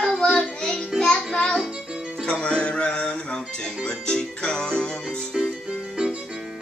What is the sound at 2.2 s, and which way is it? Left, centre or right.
Music, left.